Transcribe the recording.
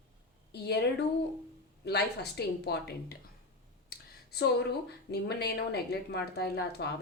ಎರಡೂ ಲೈಫ್ ಅಷ್ಟೇ important. So ಅವರು ನಿಮ್ಮನ್ನೇನೋ ನೆಗ್ಲೆಕ್ಟ್ ಮಾಡ್ತಾ ಇಲ್ಲ ಅಥವಾ.